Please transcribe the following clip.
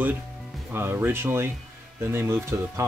Wood originally, then they moved to the